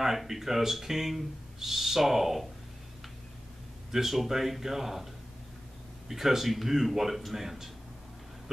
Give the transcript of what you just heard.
Because King Saul disobeyed God, because he knew what it meant.